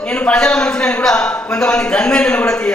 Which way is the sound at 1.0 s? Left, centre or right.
Centre.